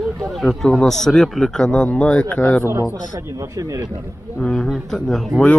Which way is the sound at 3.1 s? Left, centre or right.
Right.